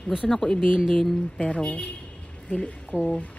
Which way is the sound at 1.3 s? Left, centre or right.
Left.